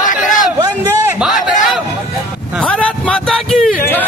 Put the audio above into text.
Vande Mataram. Bharat माता की.